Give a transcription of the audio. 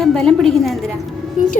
ബലം പിടിക്കുന്ന എന്തിനാ? എനിക്ക്.